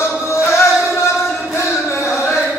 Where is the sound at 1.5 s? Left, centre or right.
Left.